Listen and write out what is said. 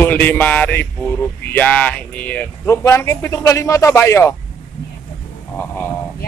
Rp5.000 ini. Rumpunan ke 75 toh, Mbak yo? Oh.